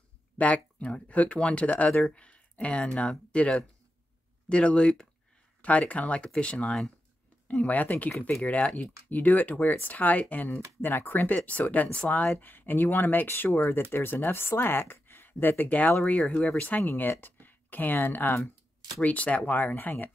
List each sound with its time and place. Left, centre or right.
0.4 s speech: left
2.0 s a sound: left
2.9 s speech: centre
13.6 s speech: left
18.9 s speech: left